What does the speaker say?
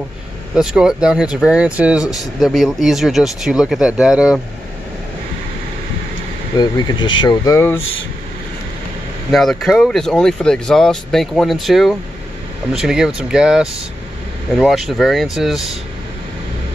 Let's go down here to variances. That'll be easier just to look at that data. But we can just show those. Now the code is only for the exhaust, bank 1 and 2. I'm just going to give it some gas and watch the variances.